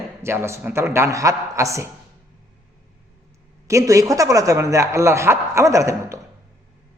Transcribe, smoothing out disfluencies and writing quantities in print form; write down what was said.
যে আল্লাহ সুবহানাহু ওয়া তাআলার ডান হাত আছে, কিন্তু এই কথা বলা যাবে না যে আল্লাহর হাত আমাদের হাতের মতো।